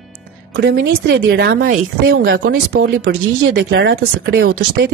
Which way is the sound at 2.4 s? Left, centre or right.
Right.